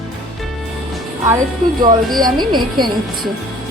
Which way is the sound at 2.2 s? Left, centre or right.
Centre.